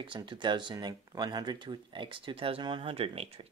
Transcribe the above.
And 2100 x 2100 matrix.